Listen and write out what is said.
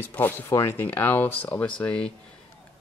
Pops before anything else, obviously.